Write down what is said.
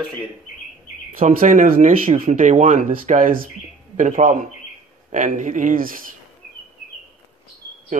Investigated. So I'm saying there was an issue from day one. This guy's been a problem, and he's, you know,